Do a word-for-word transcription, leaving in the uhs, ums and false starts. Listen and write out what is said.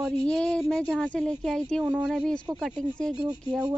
और ये मैं जहाँ से लेके आई थी उन्होंने भी इसको कटिंग से ग्रो किया हुआ।